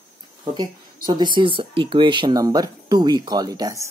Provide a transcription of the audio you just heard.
Okay, so this is equation number 2, we call it as.